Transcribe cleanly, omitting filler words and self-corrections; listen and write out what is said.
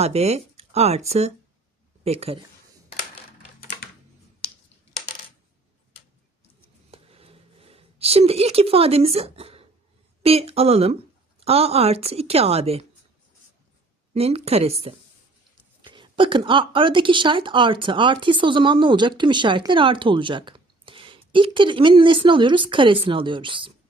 Artı B kare. Şimdi ilk ifademizi bir alalım. A artı 2AB'nin karesi. Bakın aradaki işaret artı. Artıysa o zaman ne olacak? Tüm işaretler artı olacak. İlk terimin nesini alıyoruz? Karesini alıyoruz.